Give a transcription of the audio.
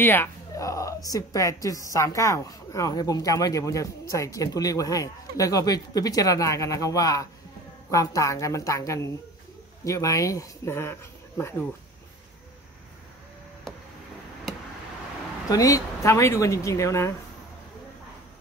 เนี่ย 18.39 เอาให้ผมจำไว้เดี๋ยวผมจะใส่เขียนตัวเลขไว้ให้ แล้วก็ไปพิจารณากันนะครับว่า ความต่างกันมันต่างกัน เยอะไหมนะฮะมาดู ตัวนี้ทำให้ดูกันจริงๆแล้วนะ